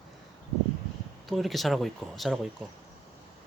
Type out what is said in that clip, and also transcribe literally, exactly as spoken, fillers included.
또 이렇게 자라고 있고 자라고 있고.